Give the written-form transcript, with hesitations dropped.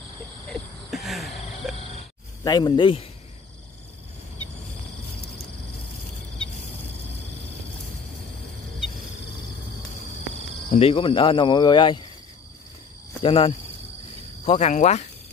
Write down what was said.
Đây mình đi. Mình đi của mình ơn rồi mọi người ơi. Cho nên khó khăn quá.